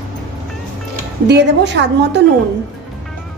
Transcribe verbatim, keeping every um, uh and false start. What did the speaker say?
দিয়ে দেবো স্বাদ মতো নুন।